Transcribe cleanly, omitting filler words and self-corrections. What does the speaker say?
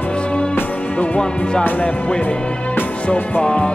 The ones I left waiting so far.